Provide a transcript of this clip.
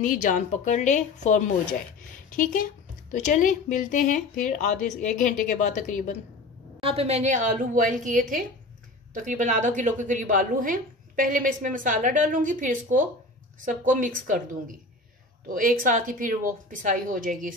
जान पकड़ ले, फर्म हो जाए। ठीक है, तो चलें मिलते हैं फिर आधे एक घंटे के बाद तकरीबन। यहाँ पे मैंने आलू बॉयल किए थे, तकरीबन आधा किलो के करीब आलू हैं। पहले मैं इसमें मसाला डालूंगी, फिर इसको सबको मिक्स कर दूंगी, तो एक साथ ही फिर वो पिसाई हो जाएगी।